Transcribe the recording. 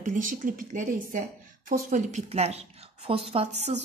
Bileşik lipitlere ise fosfolipitler, fosfatsız